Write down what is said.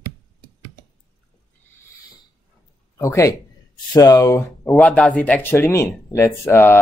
Okay, so what does it actually mean? Let's